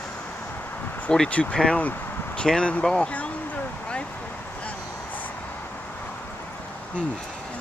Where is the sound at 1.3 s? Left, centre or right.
Left.